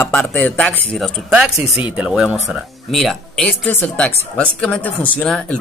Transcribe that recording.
Aparte de taxi, dirás tu taxi, sí, te lo voy a mostrar. Mira, este es el taxi. Básicamente funciona el